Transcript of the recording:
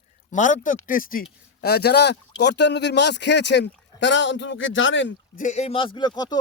মারাত্মক টেস্টি। যারা করতোয়া নদীর মাছ খেয়েছেন তারা অন্ততপক্ষে জানেন যে এই মাছগুলো কত।